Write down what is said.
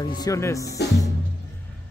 Tradiciones.